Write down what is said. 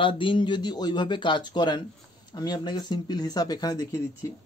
দিন যদি ওইভাবে কাজ করেন, আমি আপনাকে সিম্পল হিসাব এখানে দেখিয়ে দিচ্ছি।